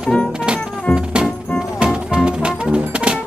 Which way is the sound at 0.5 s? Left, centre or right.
Centre.